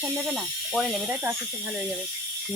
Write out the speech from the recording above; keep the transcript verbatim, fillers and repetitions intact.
নেবে না, পরে নেবে, তাই তো? আস্তে আস্তে ভালো হয়ে যাবে।